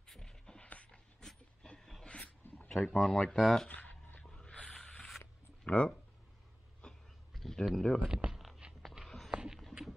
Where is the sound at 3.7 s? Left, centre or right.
Left.